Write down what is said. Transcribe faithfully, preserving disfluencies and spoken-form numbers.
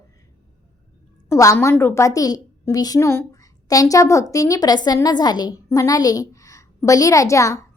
वामन रूपातील विष्णू त्यांच्या भक्तीने प्रसन्न झाले. म्हणाले, बलिराजा.